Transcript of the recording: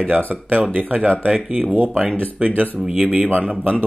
जा सकता है और देखा जाता है कि वो पॉइंट जिस पे जस्ट ये वेव आना बंद।